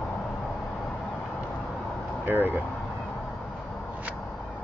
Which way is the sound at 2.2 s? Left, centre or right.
Right.